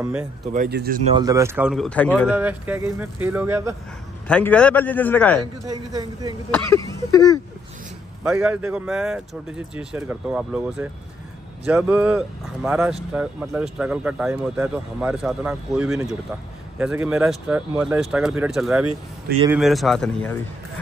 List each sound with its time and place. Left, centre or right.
0.0 s speech: centre
0.5 s speech: right
1.2 s speech: centre
4.3 s speech: centre
5.7 s a man's voice: centre
6.5 s speech: centre
8.2 s speech: centre